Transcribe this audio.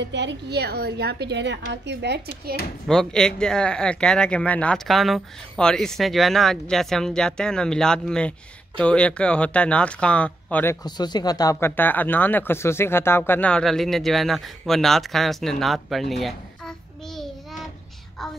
तैयारी की है और यहाँ पे जो है ना आके बैठ चुकी है। वो एक कह रहा है कि मैं नात खान हूँ और इसने जो है ना, जैसे हम जाते हैं ना मिलाद में तो एक होता है नात खां और एक खुसूसी खिताब करता है। अदनान ने खुसूसी खिताब करना और अली ने जो है ना वो नात खां, उसने नात पढ़नी है।